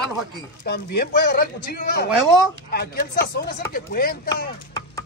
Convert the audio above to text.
Manos aquí. También puede agarrar el cuchillo, ¿verdad? ¿A huevo? Aquí el sazón es el que cuenta.